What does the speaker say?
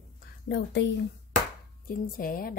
Đầu tiên Trinh sẽ